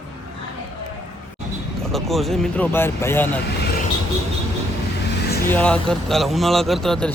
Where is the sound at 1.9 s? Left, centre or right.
Centre.